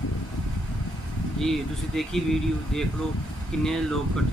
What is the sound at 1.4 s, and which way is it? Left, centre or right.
Speech, centre.